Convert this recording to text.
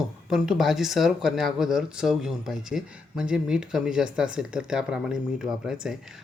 परंतु भाजी सर्व करण्याअगोदर चव घेऊन पाहिजे, म्हणजे मीठ कमी जास्त असेल तर त्याप्रमाणे मीठ वापरायचं आहे.